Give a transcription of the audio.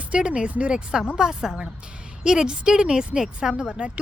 Registered നേഴ്സിന്റെ ഒരു എക്സാമും പാസ്സാവണം. ഈ രജിസ്റ്റേർഡ് നേഴ്സിന്റെ എക്സാം എന്ന് പറഞ്ഞാൽ